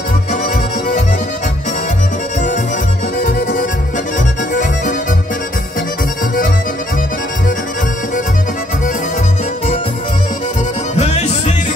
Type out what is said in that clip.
(no speech)